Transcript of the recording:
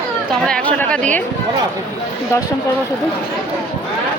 তো আমরা 100 টাকা দিয়ে দর্শন করবো শুধু।